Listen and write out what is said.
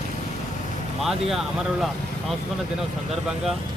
మాదిగ అమరుల సంస్మరణ దినం సందర్భంగా.